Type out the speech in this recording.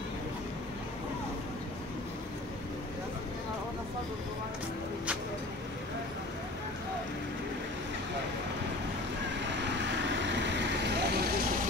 Ona sad odgovara.